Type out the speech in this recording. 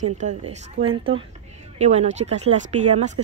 De descuento. Y bueno, chicas, las pijamas que